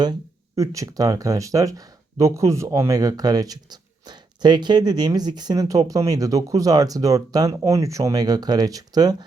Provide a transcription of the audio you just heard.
3 çıktı arkadaşlar. 9 omega kare çıktı. TK dediğimiz ikisinin toplamıydı. 9 artı 4'ten 13 omega kare çıktı.